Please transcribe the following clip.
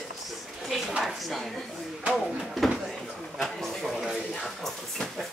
Take part. Oh.